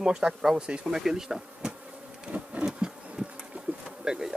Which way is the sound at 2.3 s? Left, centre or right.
Right.